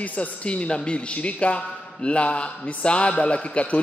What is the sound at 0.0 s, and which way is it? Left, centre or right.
A man's voice, left.